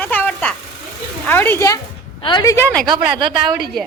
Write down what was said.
નથી આવડતા? આવડી ગયા, આવડી ગયા ને? કપડા ધોતા આવડી ગયા.